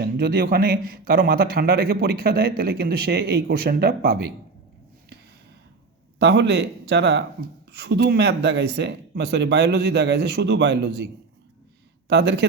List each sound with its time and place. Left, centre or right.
0.0 s speech: right
6.1 s speech: right